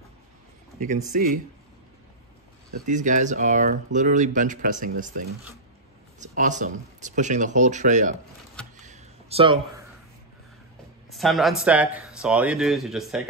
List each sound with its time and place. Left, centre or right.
1.1 s speech: right
2.8 s speech: right
8.8 s a sound: centre
11.1 s speech: centre